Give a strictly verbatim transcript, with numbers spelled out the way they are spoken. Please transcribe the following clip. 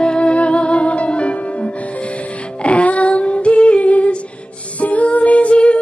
And as soon as you.